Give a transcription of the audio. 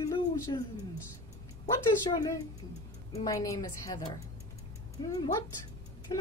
Illusions. What is your name? My name is Heather. What can